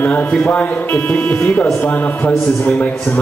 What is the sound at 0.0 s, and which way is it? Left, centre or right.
A man's voice, left.